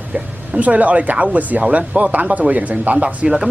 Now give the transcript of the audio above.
嘅。咁所以咧，我哋攪嘅時候咧，嗰個蛋白就會形成蛋白絲啦。咁。